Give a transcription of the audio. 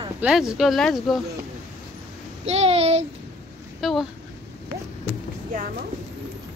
Let's go, let's go. Good. Ewa. Andiamo.